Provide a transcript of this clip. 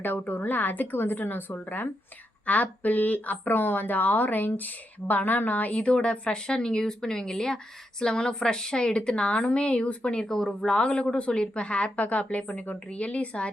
Doubt வரும்ல, அதுக்கு வந்துட்டு நான் சொல்கிறேன். ஆப்பிள், அப்புறம் அந்த ஆரஞ்ச், பனானா இதோட ஃப்ரெஷ்ஷாக நீங்கள் யூஸ் பண்ணுவீங்க இல்லையா? சிலவங்களாம் ஃப்ரெஷ்ஷாக எடுத்து நானுமே யூஸ் பண்ணியிருக்கேன். ஒரு விலாகில் கூட சொல்லியிருப்பேன், ஹேர் பேக்காக அப்ளை பண்ணிக்கோன்னு. Really sorry.